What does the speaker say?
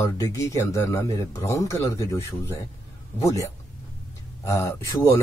और डिग्गी के अंदर ना मेरे ब्राउन कलर के जो शूज हैं वो ले आओ। शू।